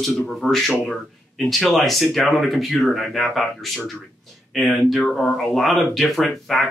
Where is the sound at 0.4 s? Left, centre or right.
Centre.